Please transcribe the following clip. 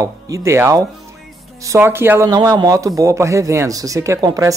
ideal, só que ela não é uma moto boa para revenda. Se você quer comprar